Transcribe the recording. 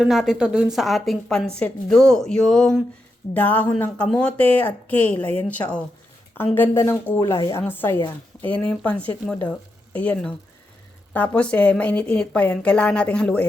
Natin to dun sa ating pansit do, yung dahon ng kamote at kale. Ayan siya, oh. Ang ganda ng kulay, ang saya. Ayan na yung pansit mo daw. Ayan, oh. Tapos, eh, mainit-init pa yan. Kailangan nating haluin.